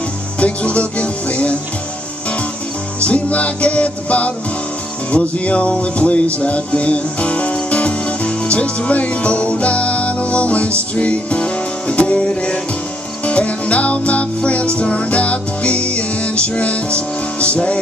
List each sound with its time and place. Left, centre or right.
0.4 s music: left
3.0 s music: left